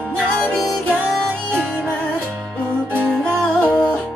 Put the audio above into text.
波が今僕らを。